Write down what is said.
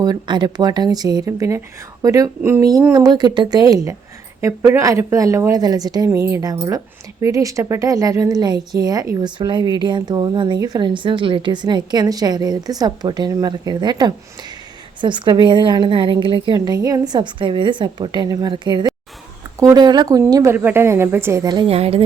അരപ്പുമായിട്ടങ്ങ് ചേരും. പിന്നെ ഒരു മീൻ നമുക്ക് കിട്ടത്തേ ഇല്ല. എപ്പോഴും അരപ്പ് നല്ലപോലെ തിളച്ചിട്ടേ മീൻ ഇടാവുള്ളൂ. വീഡിയോ ഇഷ്ടപ്പെട്ട എല്ലാവരും ഒന്ന് ലൈക്ക് ചെയ്യുക. യൂസ്ഫുള്ളായ വീഡിയോ ആണെന്ന് തോന്നുന്നുണ്ടെങ്കിൽ ഫ്രണ്ട്സിനും റിലേറ്റീവ്സിനൊക്കെ ഒന്ന് ഷെയർ ചെയ്തിട്ട് സപ്പോർട്ട് ചെയ്യാനും മറക്കരുത് കേട്ടോ. സബ്സ്ക്രൈബ് ചെയ്ത് കാണുന്ന ആരെങ്കിലുമൊക്കെ ഉണ്ടെങ്കിൽ ഒന്ന് സബ്സ്ക്രൈബ് ചെയ്ത് സപ്പോർട്ട് ചെയ്യാനും മറക്കരുത്. കൂടെയുള്ള കുഞ്ഞു bell button enable ചെയ്താലേ ഞാൻ ഇടുന്ന